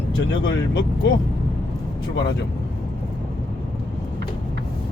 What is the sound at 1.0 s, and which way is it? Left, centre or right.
Speech, left.